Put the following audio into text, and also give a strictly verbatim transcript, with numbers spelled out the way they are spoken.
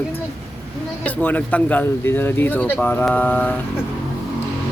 Mismo nagtanggal, dinala dito para.